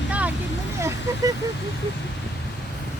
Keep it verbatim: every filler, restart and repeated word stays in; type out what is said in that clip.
กล้ากินไหมเนี่ย